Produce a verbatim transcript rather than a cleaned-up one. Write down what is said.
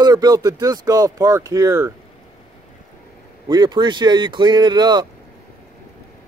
Brother built the disc golf park here. We appreciate you cleaning it up.